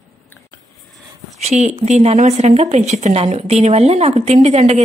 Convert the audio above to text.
ఛీ, దీన్ని అనవసరంగా పెంచుతున్నాను. దీనివల్ల నాకు తిండి దండగే.